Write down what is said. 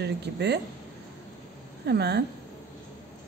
Gibi hemen.